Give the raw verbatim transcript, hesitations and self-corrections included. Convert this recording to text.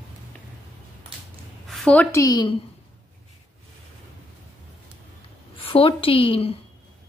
fourteen, fourteen.